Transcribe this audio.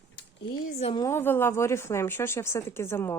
І замовила в Oriflame. Що ж я все-таки замовила?